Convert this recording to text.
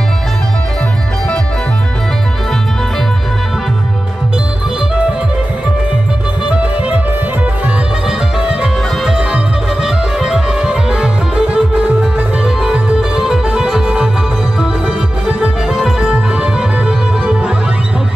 (no speech)